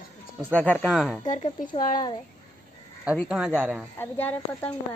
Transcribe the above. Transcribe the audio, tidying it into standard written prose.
उसका घर कहाँ है? घर के पिछवाड़ा है। अभी कहाँ जा रहे हैं? अभी जा रहे पतंग।